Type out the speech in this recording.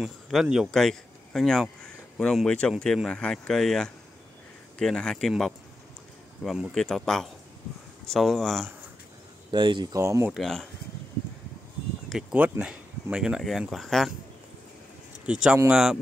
Rất nhiều cây khác nhau. Bố Nông mới trồng thêm là hai cây, kia là hai cây mộc và một cây táo tàu. Sau đây thì có một cây quất này, mấy cái loại cây ăn quả khác. Thì trong